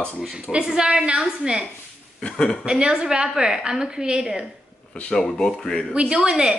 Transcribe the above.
Solution towards This is our announcement. Anil's a rapper. I'm a creative. For sure, we both creative. We doing this.